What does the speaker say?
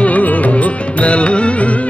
Null.